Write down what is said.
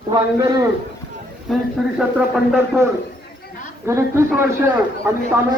वांगदरी श्री श्री क्षेत्र पंढरपूर गेली 30 वर्ष आम्ही चालू.